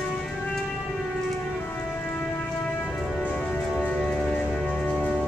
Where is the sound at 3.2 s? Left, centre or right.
Left.